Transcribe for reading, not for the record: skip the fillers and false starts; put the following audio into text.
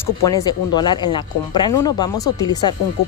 Cupones de $1 en la compra en uno. Vamos a utilizar un cupón.